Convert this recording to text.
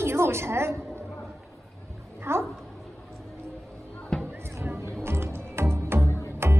陆晨。好。